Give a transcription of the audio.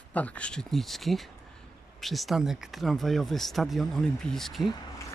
Park Szczytnicki, przystanek tramwajowy Stadion Olimpijski.